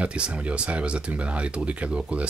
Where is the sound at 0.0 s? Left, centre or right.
Centre.